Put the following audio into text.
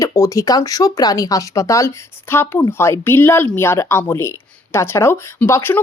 অধিকাংশ প্রাণী হাসপাতাল স্থাপন হয় বিল্লাল মিয়ার আমলে। তাছাড়াও বক্সনগর।